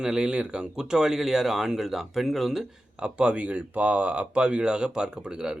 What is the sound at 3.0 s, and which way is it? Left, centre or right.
Speech, right.